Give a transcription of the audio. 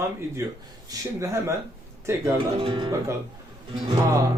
Ediyor. Şimdi hemen tekrardan bakalım. A,